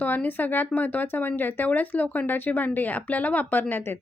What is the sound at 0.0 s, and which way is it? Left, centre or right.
A woman's voice, left.